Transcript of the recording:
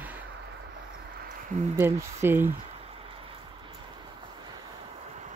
Une belle fille.